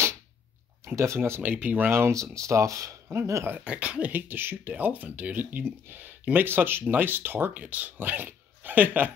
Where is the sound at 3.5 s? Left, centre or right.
Centre.